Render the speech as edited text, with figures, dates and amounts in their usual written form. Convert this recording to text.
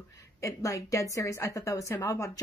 It, like, dead serious. I thought that was him. I was about to